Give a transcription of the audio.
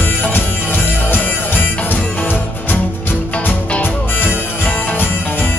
(no speech)